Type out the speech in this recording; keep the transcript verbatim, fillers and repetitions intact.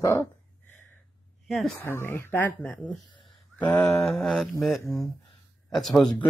Yes, honey. Badminton. Badminton. That's supposed to good.